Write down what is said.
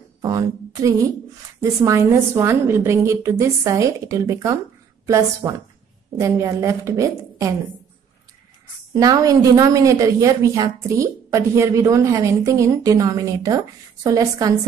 Upon 3. This minus 1 will bring it to this side, it will become plus 1. Then we are left with n. Now in denominator here we have 3, but here we don't have anything in denominator. So let's consider.